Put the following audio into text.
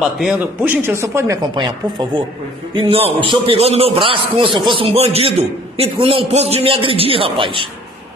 Batendo. Por gentileza, você pode me acompanhar, por favor? E não, o senhor pegou no meu braço como se eu fosse um bandido. E não ponto de me agredir, rapaz.